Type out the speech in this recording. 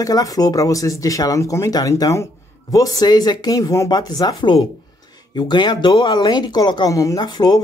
Daquela flor para vocês deixar lá no comentário. Então, vocês é quem vão batizar a flor. E o ganhador, além de colocar o nome na flor,